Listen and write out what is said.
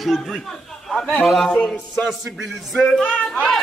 Aujourd'hui, Voilà. Ils sont sensibilisés.